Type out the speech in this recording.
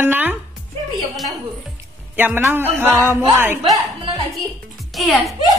Menang? Siapa yang menang, Bu? Yang menang mulai. Mbak menang lagi. Iya.